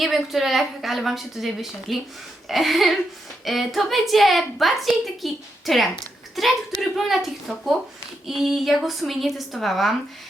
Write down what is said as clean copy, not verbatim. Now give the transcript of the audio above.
Nie wiem, który lifehack, ale wam się tutaj wyświetli. To będzie bardziej taki trend. Trend, który był na TikToku i ja go w sumie nie testowałam.